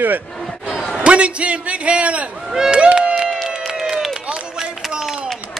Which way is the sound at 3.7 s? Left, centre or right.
Centre.